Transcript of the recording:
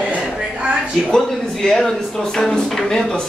É verdade. E quando eles vieram, eles trouxeram um instrumento.